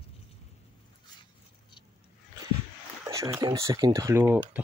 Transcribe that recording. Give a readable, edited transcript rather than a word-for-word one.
شوف مساكين دخلوا.